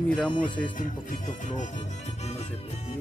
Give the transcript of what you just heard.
Miramos esto un poquito flojo, yo no sé por qué.